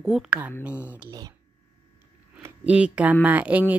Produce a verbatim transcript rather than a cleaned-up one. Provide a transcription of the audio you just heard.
Kugqamile. Igama.